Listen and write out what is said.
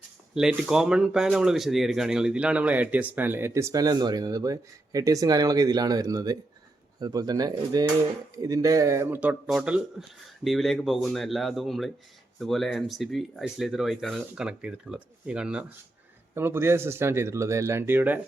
Light common panel നമ്മൾ വിശദീകരിക്കുകയാണെങ്കിൽ ഇതിലാണ് നമ്മൾ ATS panel എന്ന് പറയുന്നത്. അപ്പോൾ ATSും കാര്യങ്ങളൊക്കെ ഇതിലാണ് വരുന്നത്. അതുപോലെ തന്നെ ഇതിന്റെ ടോട്ടൽ DVയിലേക്ക് പോകുന്ന എല്ലാതും നമ്മൾ ഇതുപോലെ MCB isolator വഴിക്കാണ് connect ചെയ്തിട്ടുള്ളത്. ഈ കാണുന്ന നമ്മൾ പുതിയ സിസ്റ്റമാണ് ചെയ്തിട്ടുള്ളത്. L&Tയുടെ.